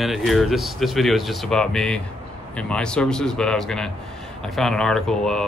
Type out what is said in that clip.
Minute here. This video is just about me and my services, but I found an article.